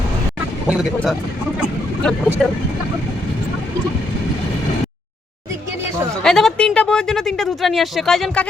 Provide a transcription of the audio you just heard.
এই দেখো, তিনটা বউয়ের জন্য তিনটা ধুতরা নিয়ে আসছে। কয়জন কাকে?